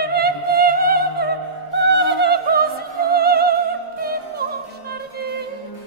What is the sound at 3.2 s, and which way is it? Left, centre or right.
Music, centre.